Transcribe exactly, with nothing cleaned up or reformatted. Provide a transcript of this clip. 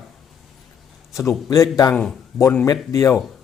สรุปเลขดังบนเม็ดเดียว